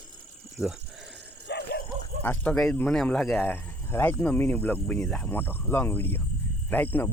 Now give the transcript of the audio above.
જો આજ તો કઈ મને એમ લાગે આ રાતનો મિની બ્લોગ બની જાય, મોટો લોંગ વિડીયો રાતનો.